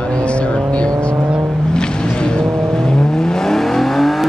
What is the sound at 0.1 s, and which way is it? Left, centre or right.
Vehicle, left.